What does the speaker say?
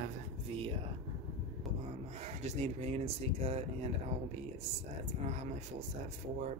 Via. Just need Rain and Sika, and I'll be set. And I'll have my full set for